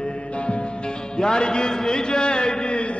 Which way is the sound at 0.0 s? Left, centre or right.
Left.